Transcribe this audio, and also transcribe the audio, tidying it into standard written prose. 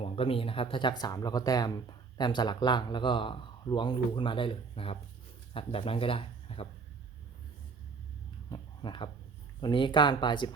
ห่วงก็มีนะครับ ถ้าชัก3เราก็แต้มสลักล่างแล้วก็ล้วงรูขึ้นมาได้เลยนะครับ แบบนั้นก็ได้นะครับ ตัวนี้ก้านปลาย